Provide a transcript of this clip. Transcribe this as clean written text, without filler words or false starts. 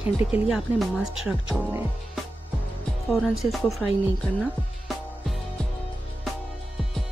घंटे के लिए आपने मस्ट रख छोड़ना है, फ़ौरन से इसको फ्राई नहीं करना।